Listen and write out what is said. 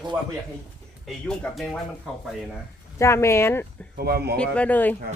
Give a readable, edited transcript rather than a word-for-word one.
เพราะว่าไม่อยากให้ไอ้ยุงกับแมงวันมันเข้าไปนะ จ้าแมน เพราะว่าหมอ ปิดไว้เลย ครับ